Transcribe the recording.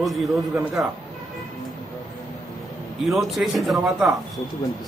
ఈ రోజు కనుక ఈ రోజు చేసిన తర్వాత.